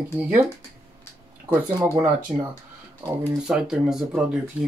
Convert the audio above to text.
Knjige koje se mogu naći na ovim sajtovima za prodaju knjiga.